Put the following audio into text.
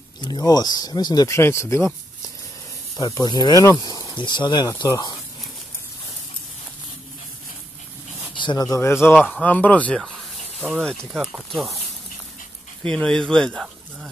Ili ovas. Ja mislim da je pšenica bila. Pa je požnjiveno i sada je na to se nadovezala ambrozija. Pogledajte kako to fino izgleda.